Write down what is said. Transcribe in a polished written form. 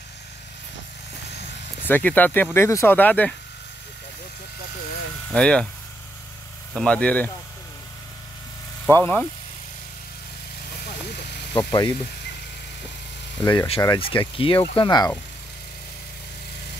Isso aqui tá tempo desde o soldado, é? Aí, ó. Essa madeira aí. Qual o nome? Copaíba. Copaíba. Olha aí, ó. O Xará disse que aqui é o canal.